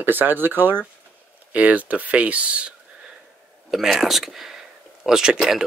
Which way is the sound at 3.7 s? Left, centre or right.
Centre.